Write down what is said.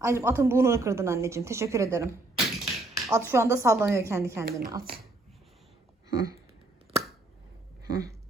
Anneciğim, atın burnunu kırdın anneciğim. Teşekkür ederim. At şu anda sallanıyor kendi kendine. At. Hı. Hı.